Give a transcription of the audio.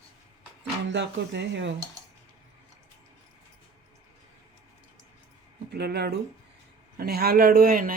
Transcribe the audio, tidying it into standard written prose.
तुम्हाला दाखवते, हे बघा आपला लाडू. आणि हा लाडू आहे ना.